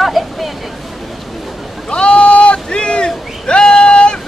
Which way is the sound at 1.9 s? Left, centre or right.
Left.